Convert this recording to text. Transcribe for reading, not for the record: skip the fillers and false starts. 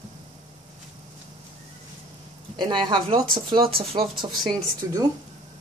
And I have lots of lots of lots of things to do.